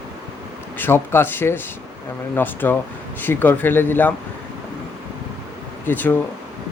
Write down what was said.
সব কাজ শেষ, নষ্ট শিকড় ফেলে দিলাম কিছু।